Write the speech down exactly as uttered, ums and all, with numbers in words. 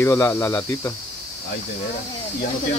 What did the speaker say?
La, la latita. Ay, de veras. Y ya no tiene.